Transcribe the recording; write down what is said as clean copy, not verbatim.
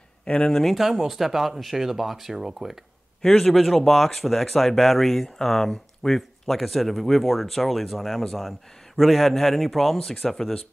And in the meantime, we'll step out and show you the box here real quick. Here's the original box for the Exide battery. Like I said, we've ordered several of these on Amazon. Really hadn't had any problems except for this.